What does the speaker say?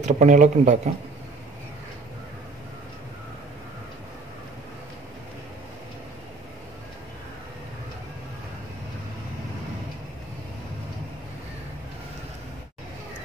ചിത്രപ്പണികളൊക്കെ ഉണ്ടാക്കാം.